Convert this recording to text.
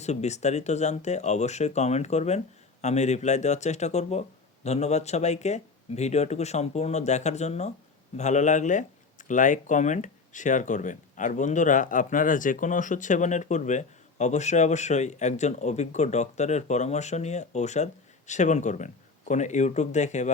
বিস্তারিত জানতে অবশ্যই কমেন্ট করবেন, আমি রিপ্লাই দেওয়ার চেষ্টা করব। ধন্যবাদ সবাইকে ভিডিওটুকু সম্পূর্ণ দেখার জন্য। ভালো লাগলে like, comment, share করবেন। আর বন্ধুরা, আপনারা যে কোনো ওষুধ সেবনের পূর্বে অবশ্যই অবশ্যই একজন অভিজ্ঞ ডক্টরের পরামর্শ নিয়ে ঔষধ সেবন করবেন। কোনো ইউটিউব দেখে বা